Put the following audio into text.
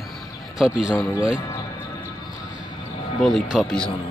Puppies on the way. Bully puppies on the